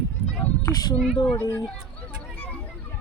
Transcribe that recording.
কি সুন্দর এই।